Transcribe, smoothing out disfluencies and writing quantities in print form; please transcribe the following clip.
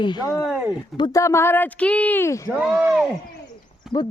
Buddha Maharaj ki.